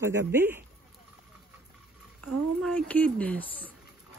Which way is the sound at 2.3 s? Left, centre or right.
Centre.